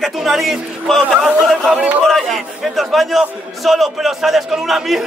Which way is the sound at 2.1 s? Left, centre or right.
Centre.